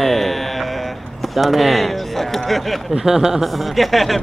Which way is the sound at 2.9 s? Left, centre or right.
Centre.